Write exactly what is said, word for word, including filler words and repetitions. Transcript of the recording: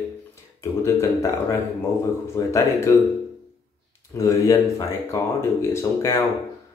Chủ đầu tư cần tạo ra hình mẫu về, về tái định cư. Người dân phải có điều kiện sống cao.